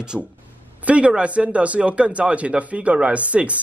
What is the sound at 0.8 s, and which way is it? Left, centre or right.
Speech, right.